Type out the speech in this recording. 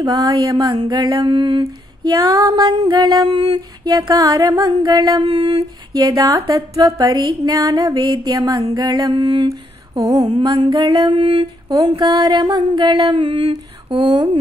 శివాయ మంగళం. యా మంగళం యకారమంగళం యదా తత్వ పరిజ్ఞాన వేద్యమంగళం. ఓం మంగళం ఓంకారమంగళం. ఓం.